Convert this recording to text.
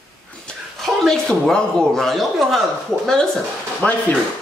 How makes the world go around? Y'all know how important, man, listen, my theory.